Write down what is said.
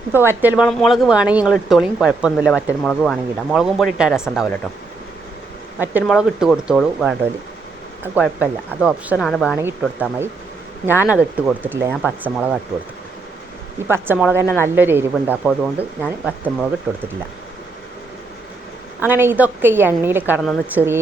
ഇപ്പോൾ വറ്റൽ മുളക് വേണമെങ്കിൽ നിങ്ങൾ ഇട്ടോളിയും, കുഴപ്പമൊന്നുമില്ല. വറ്റൽ മുളക് വേണമെങ്കിൽ ഇടാം. മുളകും പൊടി ഇട്ടാൽ രസം ഉണ്ടാവില്ല കേട്ടോ. വറ്റൽ മുളക് ഇട്ട് കൊടുത്തോളൂ വേണ്ടവർ, അത് കുഴപ്പമില്ല, അത് ഓപ്ഷനാണ്, വേണമെങ്കിൽ ഇട്ട് കൊടുത്താൽ മതി. ഞാനത് ഇട്ട് കൊടുത്തിട്ടില്ല, ഞാൻ പച്ചമുളക് ഇട്ട് കൊടുത്തു. ഈ പച്ചമുളക് തന്നെ നല്ലൊരു എരിവുണ്ട്, അപ്പോൾ അതുകൊണ്ട് ഞാൻ വറ്റൽമുളക് ഇട്ട് കൊടുത്തിട്ടില്ല. അങ്ങനെ ഇതൊക്കെ ഈ എണ്ണയിൽ കടന്നൊന്ന് ചെറിയ.